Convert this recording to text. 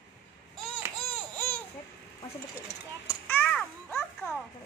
Masih buku.